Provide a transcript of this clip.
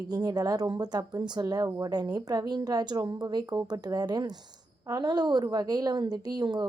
இருக்கீங்க, இதெல்லாம் ரொம்ப தப்புன்னு சொல்ல உடனே பிரவீன்ராஜ் ரொம்பவே கோவப்பட்டுறாரு. ஆனாலும் ஒரு வகையில் வந்துட்டு இவங்க.